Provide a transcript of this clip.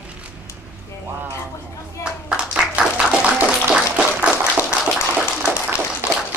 Wow.